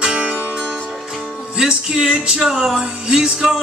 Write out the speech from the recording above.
This kid Joey, he's going.